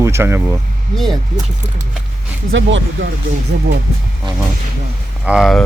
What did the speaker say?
Влучання було? Нет, я сейчас покажу. Забор, удар был, забор. Ага. А.